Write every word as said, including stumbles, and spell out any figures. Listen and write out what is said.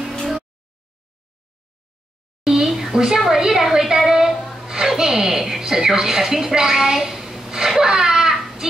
有啥愿意来回答呢？嘿嘿，伸缩鞋给穿起来。哇！